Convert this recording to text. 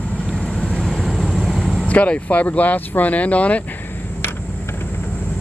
It's got a fiberglass front end on it.